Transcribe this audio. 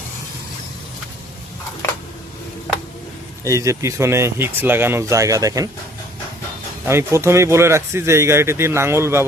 এই যে পিছনে হিক্স লাগানোর জায়গা দেখেন। আমি প্রথমেই বলে রাখছি যে এই গাড়িটিতে নাঙল।